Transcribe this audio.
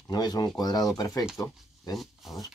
No es un cuadrado perfecto, ¿ven? A ver.